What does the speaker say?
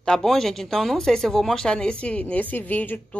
Tá bom, gente? Então, não sei se eu vou mostrar nesse vídeo.